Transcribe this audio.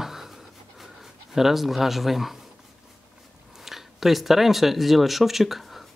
Разглаживаем. То есть стараемся сделать шовчик.